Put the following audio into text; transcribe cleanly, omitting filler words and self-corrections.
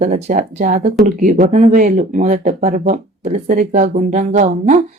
గల జాతకులకి బొటనవేలు మొదట పర్వం తొలిసరిగా గుండ్రంగా ఉన్న.